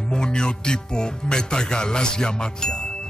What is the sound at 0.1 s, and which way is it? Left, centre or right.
Speech, left.